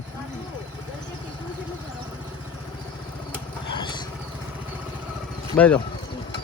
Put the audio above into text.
By જાઓ.